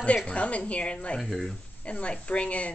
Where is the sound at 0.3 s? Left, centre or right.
Left.